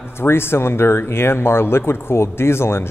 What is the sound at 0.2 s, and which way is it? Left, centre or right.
Speech, left.